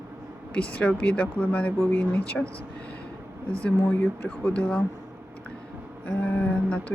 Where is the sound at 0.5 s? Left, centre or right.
Centre.